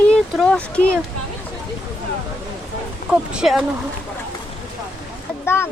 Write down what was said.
І трошки копченого.